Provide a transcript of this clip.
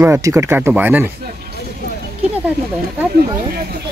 Ticket काट्नु भएन नि। किन काट्नु भएन? काट्नु भयो।